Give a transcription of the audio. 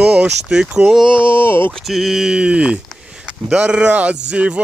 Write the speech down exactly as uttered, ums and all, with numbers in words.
Ж ты когти, да.